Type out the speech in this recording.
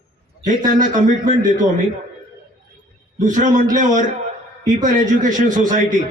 हे त्यांना कमिटमेंट देतो आम्ही. दुसरं म्हटल्यावर people education society.